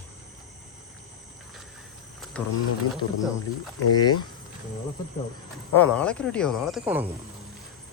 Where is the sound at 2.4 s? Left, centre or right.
Centre.